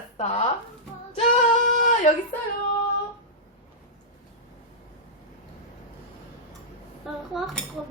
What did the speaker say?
자, 여기 있어요.